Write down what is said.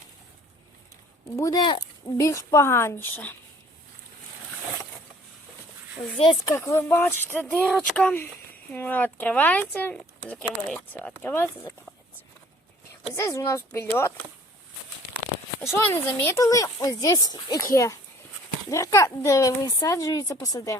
Буде більш поганіше. Здесь, как ви бачите, дырочка. Открывается, закрывается, открывается, закрывается. Вот здесь у нас пилот. Якщо ви не замітили, ось здесь є дырка, де висаджується пасажир.